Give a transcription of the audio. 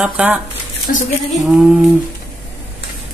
Kak. Masukin lagi.